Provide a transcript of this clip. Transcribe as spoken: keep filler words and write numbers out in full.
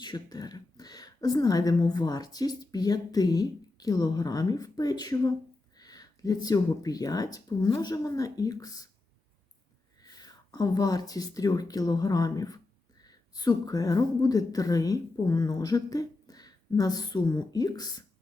чотири. Знайдемо вартість п'яти кілограмів печива. Для цього п'ять помножимо на х. А вартість трьох кілограмів цукерок буде три помножити на суму х.